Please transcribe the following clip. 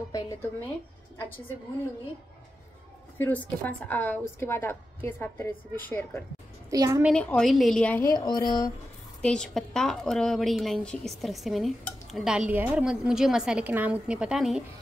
तो पहले तो मैं अच्छे से भून लूँगी, फिर उसके बाद आपके साथ रेसिपी शेयर कर। तो यहाँ मैंने ऑयल ले लिया है और तेज पत्ता और बड़ी इलायची इस तरह से मैंने डाल लिया है। और मुझे मसाले के नाम उतने पता नहीं है।